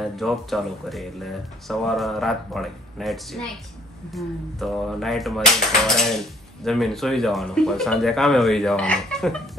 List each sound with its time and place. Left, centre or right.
0.0 s speech: centre